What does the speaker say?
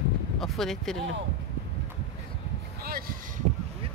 Offer letter dulu.